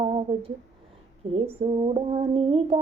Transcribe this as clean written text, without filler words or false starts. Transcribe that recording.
આવજો. કેસુડાની.